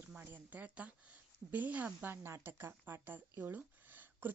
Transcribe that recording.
ಮಾಡಿ ಅಂತ ಹೇಳ್ತಾ, ಬಿಲ್ಲಹಬ್ಬ ನಾಟಕ ಪಾಠ 7.